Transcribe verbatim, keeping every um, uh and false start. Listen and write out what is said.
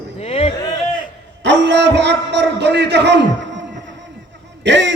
আল্লাহু আকবার ধ্বনি যখন এই।